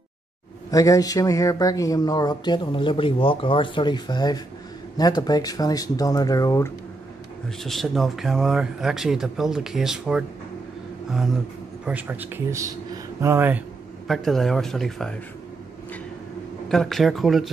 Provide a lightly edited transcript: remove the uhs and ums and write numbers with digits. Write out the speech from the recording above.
Hi guys, Jimmy here, back again with another update on the Liberty Walk R35. Now the bike's finished and done on the road. I was just sitting off camera. I actually had to build the case for it and the Perspex case. Anyway, back to the R35. Got a clear coated.